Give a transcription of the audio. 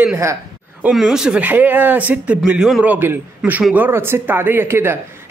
منها. أم يوسف الحقيقة ست بمليون راجل، مش مجرد ست عادية كده.